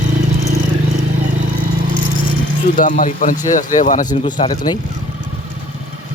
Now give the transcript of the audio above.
చూద్దాం మరి ఇప్పటి నుంచి అసలే వాన చినుకులు స్టార్ట్ అవుతున్నాయి.